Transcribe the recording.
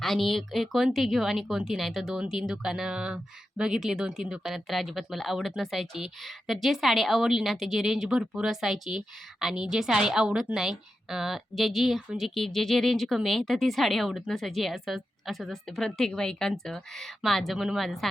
आणि कोणती घेऊ आणि कोणती नाही. तर 2-3 दुकानं बघितली, 2-3 दुकानात तर अजिबात मला आवडत नसायची. तर जे साडी आवडली ना त्याची रेंज भरपूर असायची आणि जे साडी आवडत नाही, जे जी म्हणजे की जे जे रेंज कमी आहे तर ती साडी आवडत नसायची. असंच असतं प्रत्येक बायकांचं. माझं म्हणून माझं.